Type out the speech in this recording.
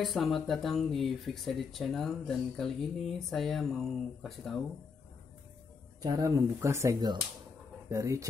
Selamat datang di Fixedit Channel, dan kali ini saya mau kasih tahu cara membuka segel dari.